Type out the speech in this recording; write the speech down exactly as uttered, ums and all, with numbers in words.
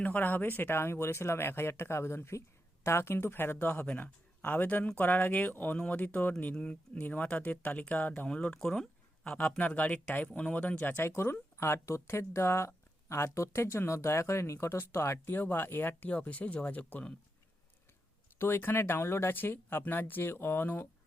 করা হবে সেটা আমি বলেছিলাম এক হাজার টাকা আবেদন ফি, তা কিন্তু ফেরত দেওয়া হবে না। আবেদন করার আগে অনুমোদিত নির্মাতাদের তালিকা ডাউনলোড করুন, আপনার গাড়ির টাইপ অনুমোদন যাচাই করুন, আর তথ্যের দেওয়া আর তথ্যের জন্য দয়া করে নিকটস্থ আরটিও বা এআরটিও অফিসে যোগাযোগ করুন। তো এখানে ডাউনলোড আছে আপনার যে অনু।